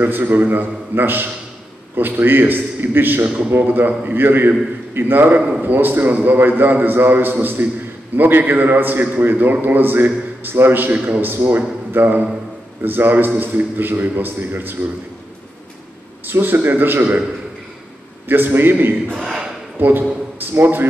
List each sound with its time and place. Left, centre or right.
0.0 s a man's voice: right
16.3 s a man's voice: right
18.3 s a man's voice: right
19.1 s speech: centre
19.8 s a man's voice: right